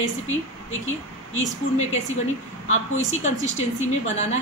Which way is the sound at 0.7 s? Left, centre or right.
Left.